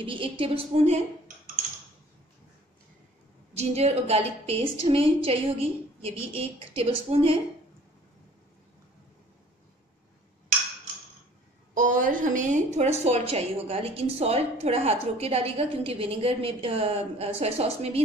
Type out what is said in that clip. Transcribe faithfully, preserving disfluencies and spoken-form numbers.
भी एक टेबलस्पून है। जिंजर और गार्लिक पेस्ट हमें चाहिए होगी, ये भी एक टेबलस्पून है। और हमें थोड़ा सॉल्ट चाहिए होगा, लेकिन सॉल्ट थोड़ा हाथ रोक के डालिएगा क्योंकि विनेगर में, सोया सॉस में भी।